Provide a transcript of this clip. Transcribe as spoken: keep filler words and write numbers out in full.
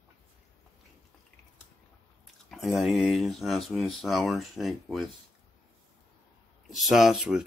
I got Asian sauce, sweet and sour shake with sauce with.